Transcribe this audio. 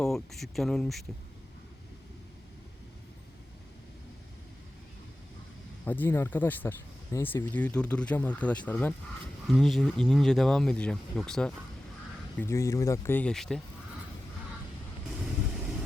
O küçükken ölmüştü. Hadi yine arkadaşlar. Neyse videoyu durduracağım arkadaşlar ben. İnince devam edeceğim. Yoksa video 20 dakikayı geçti.